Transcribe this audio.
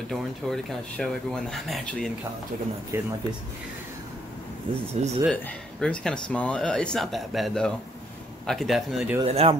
Dorm tour to kind of show everyone that I'm actually in college. Like, I'm not kidding. Like this is it. Room's kind of small. It's not that bad though. I could definitely do it. And I'm